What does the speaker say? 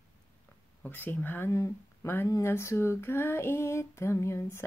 혹시 만날 수가 있다면.